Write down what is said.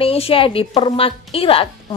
Indonesia di Permak Irak.